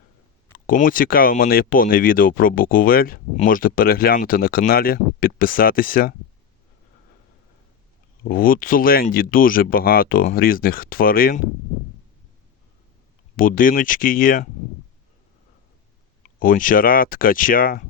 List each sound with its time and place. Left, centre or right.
0.5 s speech: left
8.2 s speech: left
13.3 s speech: left
16.2 s speech: left